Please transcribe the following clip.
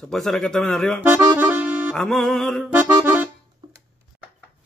Se puede hacer acá también arriba. Amor.